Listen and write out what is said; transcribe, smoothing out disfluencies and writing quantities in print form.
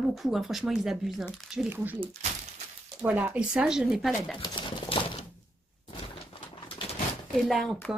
Beaucoup, hein, franchement, ils abusent. Hein. Je vais les congeler. Voilà, et ça, je n'ai pas la date. Et là encore.